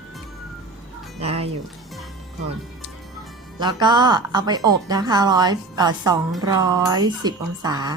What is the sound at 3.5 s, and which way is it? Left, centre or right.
A woman's voice, centre.